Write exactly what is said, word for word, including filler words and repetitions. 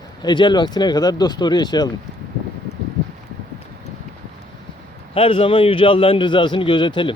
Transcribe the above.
Ecel vaktine kadar dosdoğru yaşayalım. Her zaman Yüce Allah'ın rızasını gözetelim.